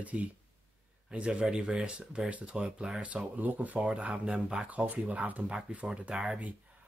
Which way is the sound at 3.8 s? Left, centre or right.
Right.